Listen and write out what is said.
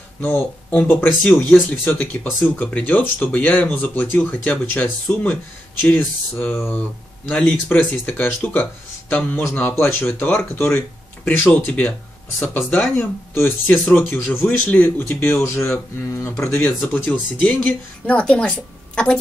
Но он попросил, если все-таки посылка придет, чтобы я ему заплатил хотя бы часть суммы через... На AliExpress есть такая штука, там можно оплачивать товар, который пришел тебе с опозданием, то есть все сроки уже вышли, у тебя уже продавец заплатил все деньги. Но ты можешь оплатить.